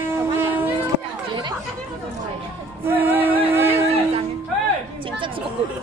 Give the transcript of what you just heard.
紧张什么鬼？